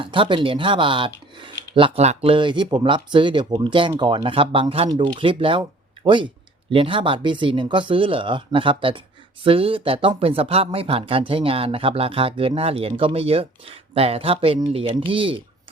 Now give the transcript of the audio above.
ถ้าเป็นเหรียญ5บาท หลักๆ เลยที่ผมรับซื้อเดี๋ยวผมแจ้งก่อนนะครับ บางท่านดูคลิปแล้วโอ้ยเหรียญ5บาทปี41ก็ซื้อเหรอนะครับ แต่ซื้อแต่ต้องเป็นสภาพไม่ผ่านการใช้งานนะครับ ราคาเกินหน้าเหรียญก็ไม่เยอะ แต่ถ้าเป็นเหรียญที่